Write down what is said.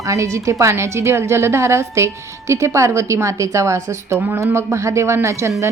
आणि जिथे पाण्याची जलधारा असते तिथे पार्वती मातेचा वास असतो. म्हणून मग महादेवांना चंदन.